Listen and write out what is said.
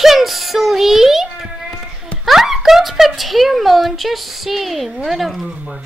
Can sleep? I'm gonna go spectator mode and just see where the.